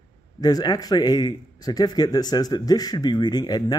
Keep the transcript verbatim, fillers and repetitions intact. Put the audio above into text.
There's actually a certificate that says that this should be reading at